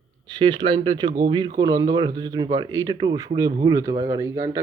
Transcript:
শেষ লাইনটা হচ্ছে গভীর কোন অন্ধকার হতেছে তুমি পার, এইটা একটু সুরে ভুল হতে পারে, কারণ এই গানটা।